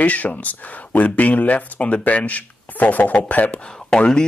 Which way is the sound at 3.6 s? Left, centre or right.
Centre.